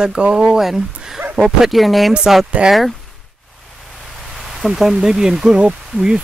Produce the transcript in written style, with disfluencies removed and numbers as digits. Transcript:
Go, and we'll put your names out there. Sometime maybe in Goodhope, we used